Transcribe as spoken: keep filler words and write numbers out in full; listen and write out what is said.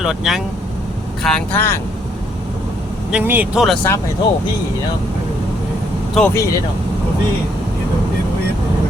รถยัง ข้างทาง ยังมีโทรศัพท์ให้โทรพี่เนาะ โทรพี่ได้เนาะ พี่เอสเอสเอส.